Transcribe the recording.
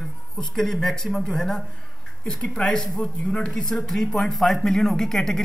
उसके लिए मैक्सिमम जो है ना इसकी प्राइस वो यूनिट की सिर्फ 3.5 मिलियन होगी कैटेगरी।